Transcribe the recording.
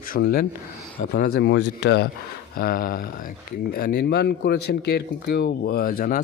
শুনলেন আপনারা যে মসজিদটা নির্মাণ করেছেন কে, এরকম কেউ জানা?